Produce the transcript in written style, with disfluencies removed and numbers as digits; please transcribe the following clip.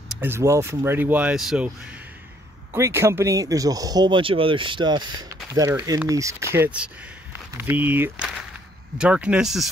as well from ReadyWise. So great company. There's a whole bunch of other stuff that are in these kits. The darkness is